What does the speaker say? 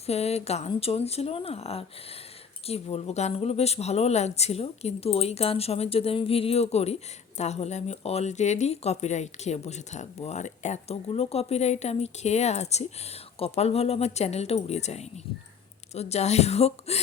গান চলছিল না, আর কি বলবো, গানগুলো বেশ ভালো লাগছিল, কিন্তু ওই গান সমেত যদি আমি ভিডিও করি তাহলে আমি অলরেডি কপিরাইট খেয়ে বসে থাকবো। আর এতগুলো কপিরাইট আমি খেয়ে আছি, কপাল ভালো আমার চ্যানেলটা উড়ে যায়নি। তো যাই হোক।